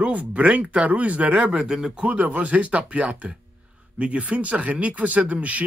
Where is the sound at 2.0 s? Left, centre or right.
Right.